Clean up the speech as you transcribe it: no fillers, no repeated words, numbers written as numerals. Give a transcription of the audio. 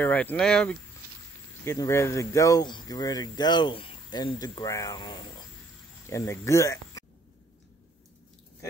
Right now, getting ready to go, get ready to go in the ground, in the gut. Okay.